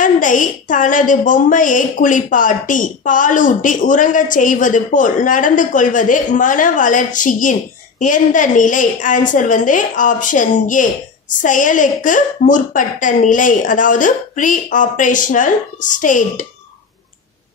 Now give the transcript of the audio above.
குழந்தை தனது பொம்மையை குளிப்பாட்டி பாலூட்டி உறங்கச் செய்வது போல் நடந்து கொள்வது மன வளர்ச்சியின் எந்த நிலை? ஆன்சர் வந்து ஆப்ஷன் ஏ, செயலுக்கு முற்பட்ட நிலை, அதாவது pre operational state.